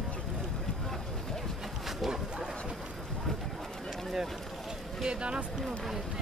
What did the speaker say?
Je danas puno bolje.